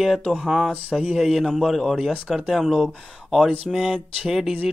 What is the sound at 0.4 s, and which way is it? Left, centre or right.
Speech, centre.